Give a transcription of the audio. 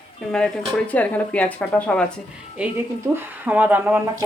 Marinate করেছি, আর এখানে পেঁয়াজ কাটা সব আছে। এই যে কিন্তু আমার রান্নাবান্না।